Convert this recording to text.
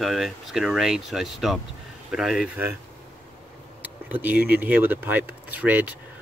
So it's going to rain, so I stopped. But I've put the union here with a pipe thread.